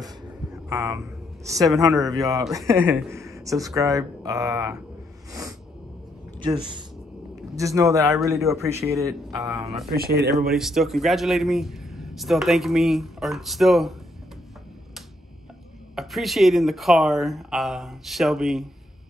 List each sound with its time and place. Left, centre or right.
0.0 s speech: centre
5.3 s a sound: centre
6.4 s a man's voice: centre
9.9 s speech: right
10.5 s a man's voice: centre
15.9 s a man's voice: centre